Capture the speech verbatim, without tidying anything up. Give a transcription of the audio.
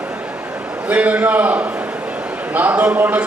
అదేవిధంగా నాతో పాటు.